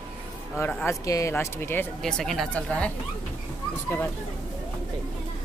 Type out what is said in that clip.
और आज के लास्ट भी डे सेकंड आज चल रहा है। उसके बाद।